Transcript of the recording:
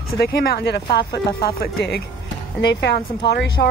So they came out and did a 5 foot by 5 foot dig, and they found some pottery shards.